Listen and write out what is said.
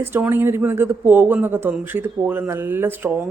Stone ഇങ്ങനെ ഇരിക്കുമ്പോൾ നിങ്ങൾക്ക് ഇത് പോകുമെന്നൊക്കെ തോന്നും, പക്ഷേ ഇത് പോകില്ല, നല്ല സ്ട്രോങ്.